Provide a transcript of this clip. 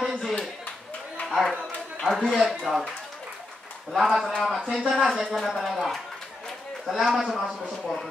Si RBF daw. Salamat, salamat. Sensya na talaga. Salamat sa mga sumusuporta.